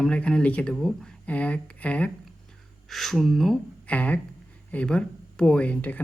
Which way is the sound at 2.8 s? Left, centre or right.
Centre.